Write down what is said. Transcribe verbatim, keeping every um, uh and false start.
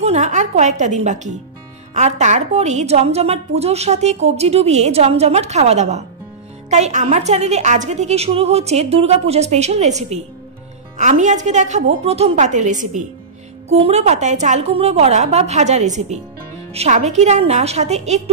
গোনা আর কয়েকটা দিন বাকি, আর তারপরেই জমজমাট পুজোর সাথে কবজি ডুবিয়ে জমজমাট খাওয়া দাওয়া। তাই আমার চ্যানেলে আজকে থেকে শুরু হচ্ছে দুর্গাপূজা স্পেশাল রেসিপি। আমি আজকে দেখাবো প্রথম পাতের রেসিপি, কুমড়ো পাতায় চাল কুমড়ো বড়া বা ভাজা রেসিপি, সাবেকি রান্না, সাথে একটু।